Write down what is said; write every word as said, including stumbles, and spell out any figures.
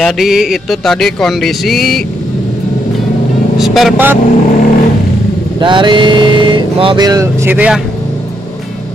Jadi itu tadi kondisi spare part dari mobil City ya.